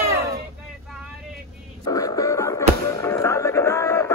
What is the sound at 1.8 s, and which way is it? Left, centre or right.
Music, centre.